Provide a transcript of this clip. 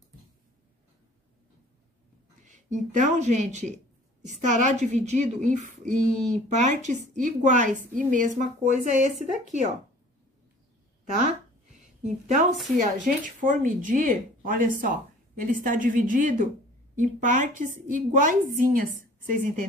Então, gente, estará dividido em partes iguais. E mesma coisa esse daqui, ó. Tá? Então, se a gente for medir, olha só, ele está dividido em partes iguaizinhas. Vocês entenderam?